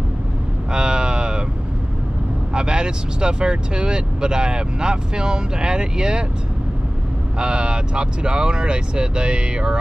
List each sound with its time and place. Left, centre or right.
0.7 s vehicle: centre
2.5 s speech: centre
7.3 s speech: centre